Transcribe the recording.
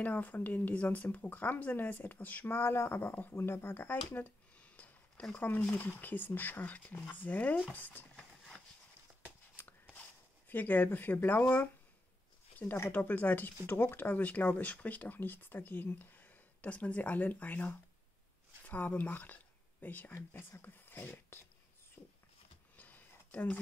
Einer von denen, die sonst im Programm sind. Er ist etwas schmaler, aber auch wunderbar geeignet. Dann kommen hier die Kissenschachteln selbst. 4 gelbe, 4 blaue, sind aber doppelseitig bedruckt. Also ich glaube, es spricht auch nichts dagegen, dass man sie alle in einer Farbe macht, welche einem besser gefällt. So. Dann